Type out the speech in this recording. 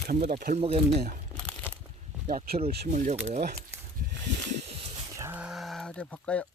전부 다 벌목했네요. 약초를 심으려고요. 자, 어디 볼까요?